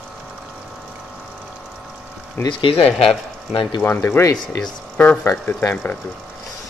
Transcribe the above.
In this case I have 91 degrees, it's perfect the temperature.